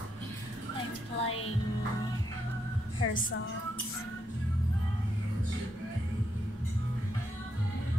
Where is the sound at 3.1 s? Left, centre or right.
Left.